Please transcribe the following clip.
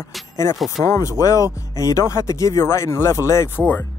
and it performs well, and you don't have to give your right and left leg for it.